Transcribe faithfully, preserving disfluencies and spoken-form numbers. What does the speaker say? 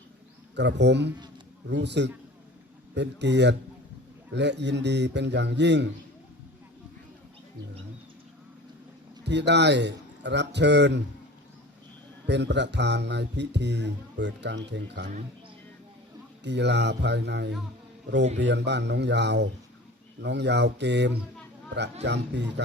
กระผมรู้สึก เป็นเกียรติ และยินดีเป็นอย่างยิ่ง ที่ได้รับเชิญ เป็นประธานในพิธีเปิดการแข่งขัน กีฬาภายในโรงเรียนบ้านน้องยาว น้องยาวเกมประจำปี